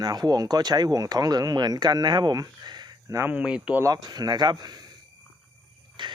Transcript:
นะห่วงก็ใช้ห่วงทองเหลืองเหมือนกันนะครับผม นะมีตัวล็อกนะครับ